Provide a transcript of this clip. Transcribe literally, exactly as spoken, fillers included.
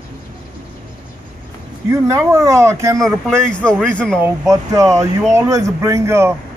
You never uh, can replace the original, but uh, you always bring uh,